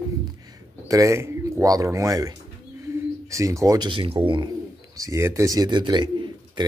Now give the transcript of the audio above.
349 5851 773.